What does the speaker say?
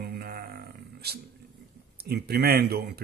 Imprimendo